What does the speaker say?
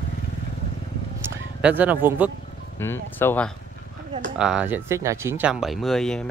Đất rất là vuông vức, sâu vào. Diện tích là 970.